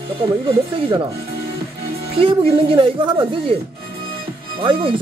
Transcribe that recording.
잠깐만, 이거 녹색이잖아. 피해복 있는 기네. 이거 하면 안 되지. 아, 이거.